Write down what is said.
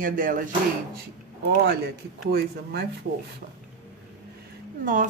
Dela, gente. Olha que coisa mais fofa. Nossa.